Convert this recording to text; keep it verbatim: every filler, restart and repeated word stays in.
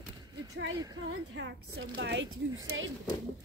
To try to contact somebody to save them.